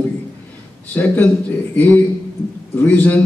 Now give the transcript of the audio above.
Second, he reason.